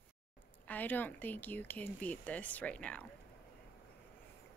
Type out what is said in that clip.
I don't think you can beat this right now.